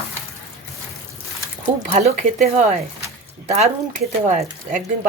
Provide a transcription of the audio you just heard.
খুব ভালো খেতে হয়, দারুণ খেতে হয়। একদিন।